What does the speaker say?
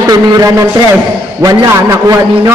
Tumira ng tres. Wala, nakuha ni.